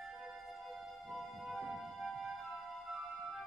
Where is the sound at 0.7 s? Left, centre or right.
Centre.